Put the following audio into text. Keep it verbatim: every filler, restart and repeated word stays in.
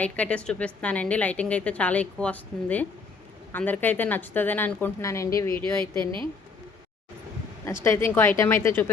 Light కట్టేసి చూపిస్తున్నానండి. Lighting అయితే చాలా ఎక్కువ వస్తుంది. అందరికీ అయితే నచ్చుతుందని అనుకుంటున్నానండి వీడియో అయితేనే. నెక్స్ట్ అయితే ఇంకో ఐటెం అయితే చూపి.